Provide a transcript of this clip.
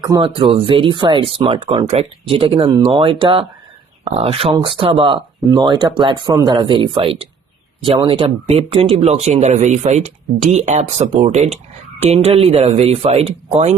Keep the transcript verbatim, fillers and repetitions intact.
একমাত্র verified smart contract যেটা কিনা নয়টা আহ, সংস্থা বা নয়টা প্ল্যাটফর্ম দ্বারা ভেরিফাইড। যেমন এটা বেপ টোয়েন্টি ব্লকচেইন দ্বারা verified, D app supported, টেন্ডারলি দ্বারা ভেরিফাইড, কয়েন।